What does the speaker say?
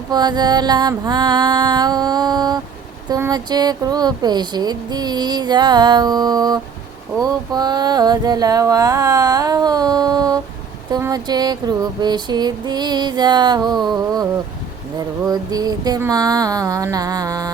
उपजला भाव, तुमचे कृपे सिद्धी जाओ. उपजला वाहो, तुमचे कृपे सिद्धी जाहो. दुर्बुद्धी ते मना.